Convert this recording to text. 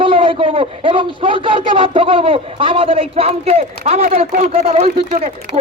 লড়াই করব এবং সরকারকে বাধ্য করব আমাদের এই ট্রামকে, আমাদের কলকাতার ঐতিহ্যকে।